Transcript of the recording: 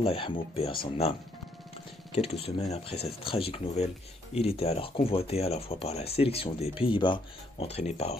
Allah yarhamou, paix à son âme. Quelques semaines après cette tragique nouvelle, il était alors convoité à la fois par la sélection des Pays-Bas, entraînée par